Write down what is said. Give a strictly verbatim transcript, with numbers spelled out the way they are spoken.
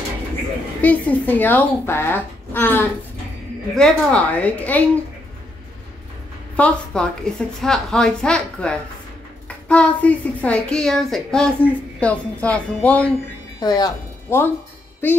This is the old bear at River Road in Fosberg is a high-tech lift. Capacity six eight gears, eight persons, built in two thousand one, here we are one.